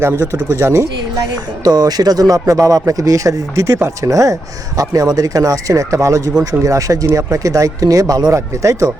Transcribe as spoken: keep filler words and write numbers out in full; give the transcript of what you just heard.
আমি যতটুকু জানি। জি, লাগে তো। তো সেটার জন্য আপনার বাবা আপনাকে বিয়ে শাদী দিতে পারছে না। হ্যাঁ, আপনি আমাদের এখানে আসছেন একটা ভালো জীবন সঙ্গীর আশায়, যিনি আপনাকে দায়িত্ব নিয়ে ভালো রাখবে, তাই তো?